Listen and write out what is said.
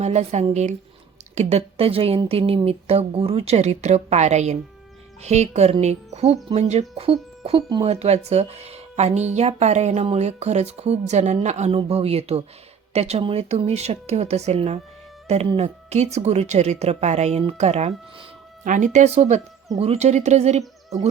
तुम्हाला सांगेल की दत्त जयंतीनिमित्त गुरुचरित्र पारायण हे करणे खूप म्हणजे खूप खूप महत्त्वाचं आणि या पारायणामुळे खरंच खूप जणांना अनुभव येतो. त्याच्यामुळे तुम्ही शक्य होत असेल ना तर नक्कीच गुरुचरित्र पारायण करा. आणि त्यासोबत गुरुचरित्र जरी